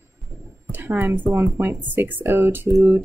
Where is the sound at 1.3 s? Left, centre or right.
Right.